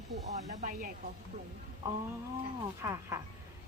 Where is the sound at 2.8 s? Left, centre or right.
Centre.